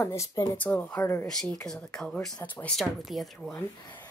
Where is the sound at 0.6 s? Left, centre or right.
Left.